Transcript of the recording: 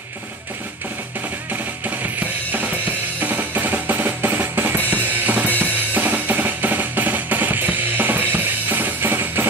(no speech)